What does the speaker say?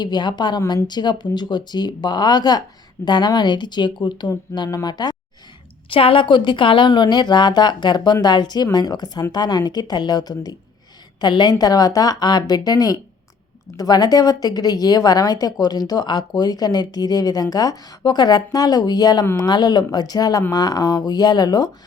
వ్యాపారం మంచిగా పుంజుకొచ్చి బాగా ధనం అనేది చేకూరుతూ ఉంటుందన్నమాట. చాలా కొద్ది కాలంలోనే రాధ గర్భం దాల్చి ఒక సంతానానికి తల్లి అవుతుంది. తల్లి అయిన తర్వాత ఆ బిడ్డని వనదేవత దగ్గర ఏ వరమైతే కోరిందో ఆ కోరిక అనేది తీరే విధంగా ఒక రత్నాల ఉయ్యాల మాలలో, వజ్రాల ఉయ్యాలలో.